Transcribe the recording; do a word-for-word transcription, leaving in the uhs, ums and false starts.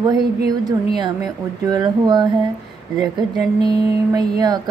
वही जीव दुनिया में उज्जवल हुआ है। जगत जननी मैया।